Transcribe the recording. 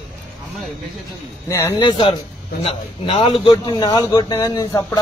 నేను అనలేదు సార్. నాలుగు కొట్టినా కానీ నేను సప్పుడు.